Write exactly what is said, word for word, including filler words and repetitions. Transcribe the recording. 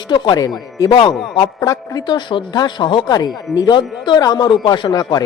করেন এবং অপ্রাকৃত শ্রদ্ধা সহকারে নিরন্তর আমার উপাসনা করেন।